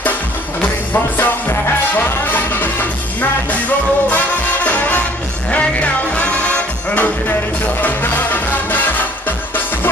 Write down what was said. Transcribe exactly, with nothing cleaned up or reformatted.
Waiting for something to happen. Night people hanging out, looking at each other.